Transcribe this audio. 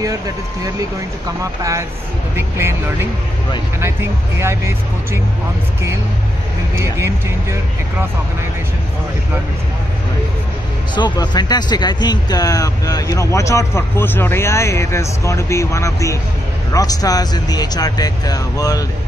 Here that is clearly going to come up as the big play in learning. Right. And I think AI-based coaching on scale will be a game changer across organizations from a deployment standpoint. Right. So fantastic. I think, watch out for Coach.ai. It is going to be one of the rock stars in the HR tech world.